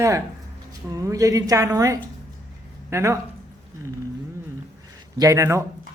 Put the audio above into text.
ยายนินจาน้อย นาโนะ ยายนาโนะ